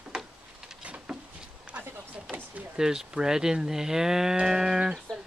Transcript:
I think I'll set this here. There's bread in there.